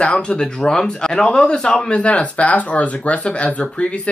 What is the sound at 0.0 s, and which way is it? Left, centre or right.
A man's voice, left.